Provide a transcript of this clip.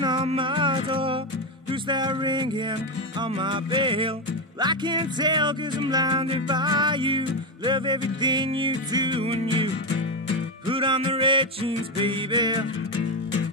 On my door? Who's that ringing on my bell? I can't tell 'cause I'm blinded by you. Love everything you do and you put on the red jeans, baby.